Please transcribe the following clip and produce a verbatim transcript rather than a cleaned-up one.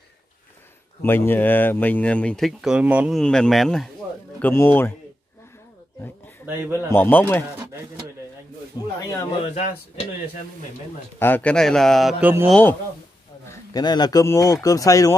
Mình mình mình thích có món mèn mén này, cơm ngô này. Đấy. Đây với là mỏ mốc này. Đây cái nồi này anh. Anh mở ra cái nồi này xem mẻ mén mà. À cái này là cơm ngô. Cái này là cơm ngô, cơm xay đúng không?